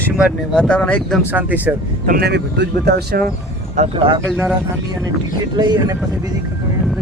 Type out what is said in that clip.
ને વાતાવરણ એકદમ શાંતિસર. તમને બી બધું જ બતાવશે. આગળના રાખવાની અને ટિકિટ લઈ અને પછી બીજી.